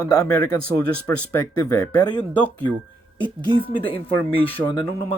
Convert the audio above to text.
On the American soldier's perspective eh. Pero yung docu, it gave me the information na nung mga